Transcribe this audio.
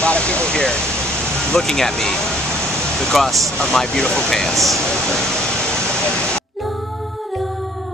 A lot of people here looking at me because of my beautiful pants.